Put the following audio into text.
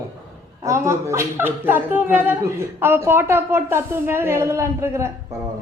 ஆமாம், தத்துவ மேதை. அவள் போட்டோ போட்டு தத்துவ மேதை எழுதலான்ட்டு இருக்கிறேன். பரவாயில்ல.